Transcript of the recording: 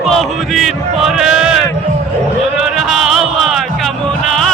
বহুদিন পরে হাওয়া কামনা।